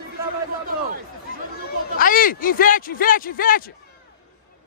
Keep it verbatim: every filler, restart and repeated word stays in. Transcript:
Aí, inverte, inverte, inverte.